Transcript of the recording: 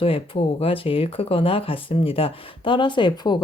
F5가 제일 크거나 같습니다. 따라서 F5가